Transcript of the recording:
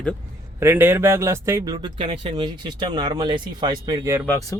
రెండు ఎయిర్ బ్యాగ్లు వస్తాయి. Bluetooth connection, music system, normal AC, 5 speed gear box.